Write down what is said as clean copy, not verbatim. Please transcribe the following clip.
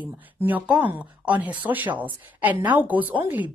Nyokong on her socials and now goes only